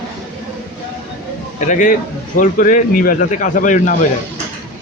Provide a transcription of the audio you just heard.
এটাকে ফোল্ড করে নিবে যাতে কাঁচা বাড়ি না বেরোয়।